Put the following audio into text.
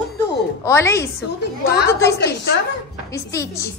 Tudo? Olha isso. Tudo igual. Tudo do Stitch. Chama? Stitch.